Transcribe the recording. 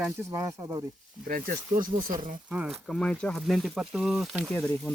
Branches ಭಾಳ ಅದಾವ ರೀ. ಬ್ರಾಂಚಸ್ ತೋರಿಸ್ಬೋದು ಸರ್ ನಾವು. ಹಾಂ, ಕಮ್ಮ ಹೆಚ್ಚು 18-20 ಸಂಖ್ಯೆ ಅದ ರೀ. ಒಂದು.